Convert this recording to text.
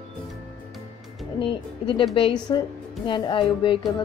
ഇനി ഇതിന്റെ ബേസ് ഞാൻ ഉപയോഗിക്കുന്നത്.